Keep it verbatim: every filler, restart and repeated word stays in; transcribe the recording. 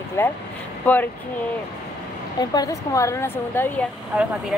Reciclar, porque en parte es como darle una segunda vida a los materiales.